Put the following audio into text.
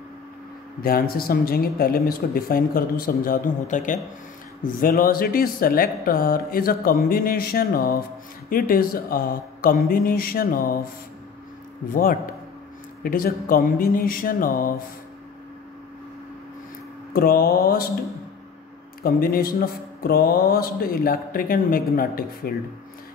ध्यान से समझेंगे, पहले मैं इसको डिफाइन कर दूं, समझा दूं होता क्या है। Velocity selector is a combination of, it is a combination of what? It is a combination of crossed electric and magnetic field.